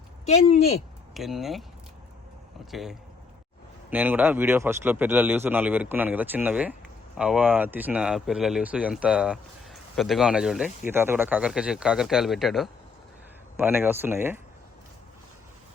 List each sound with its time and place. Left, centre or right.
0.3 s speech: centre
1.1 s speech: centre
2.6 s speech: centre